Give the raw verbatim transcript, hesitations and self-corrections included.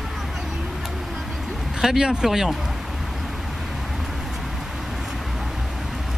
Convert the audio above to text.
Très bien, Florian.